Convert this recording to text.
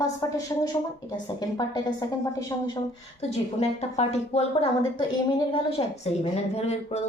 First পার্টের সঙ্গে সমান, এটা সেকেন্ড পার্টটা এটা সেকেন্ড পার্টের সঙ্গে সমান। তো যে কোনো একটা পার্ট ইকুয়াল করে আমাদের তো এম এন এর ভ্যালু চাই, সেই এম এন এর ভ্যালু বের করে দেবো।